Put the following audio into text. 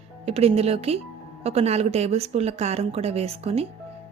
ఇప్పుడు ఇందులోకి ఒక 4 టేబుల్ స్పూన్ల కారం కూడా వేసుకొని